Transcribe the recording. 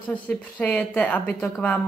Co si přejete, aby to k vám